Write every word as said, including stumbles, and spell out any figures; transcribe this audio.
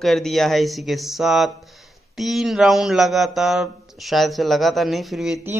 कर दिया है। इसी के साथ तीन राउंड लगातार, शायद से लगातार नहीं, फिर भी तीन।